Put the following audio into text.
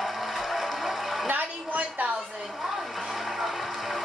91,000.